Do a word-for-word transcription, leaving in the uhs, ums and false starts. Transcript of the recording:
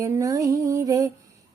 નહીં રે.